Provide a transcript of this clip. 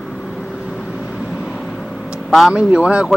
ปลาไม่หิวฮะคน